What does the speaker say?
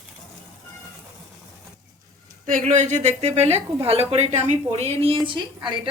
তো এগুলো এই যে দেখতে পেলে খুব ভালো করে এটা আমি পরিয়ে নিয়েছি। আর এটা